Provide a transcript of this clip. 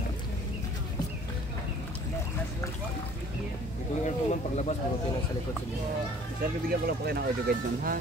Ito yung aircon ma'am, paglabas, bunutin lang sa likod sa inyo. Sir, bibigyan ko lang po kayo ng audio guide ma'am ha.